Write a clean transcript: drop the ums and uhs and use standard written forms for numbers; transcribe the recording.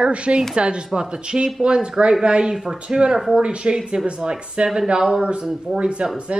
Sheets, I just bought the cheap ones, great value for 240 sheets. It was like $7.40 something.